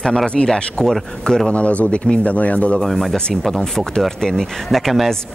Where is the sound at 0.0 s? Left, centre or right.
Centre.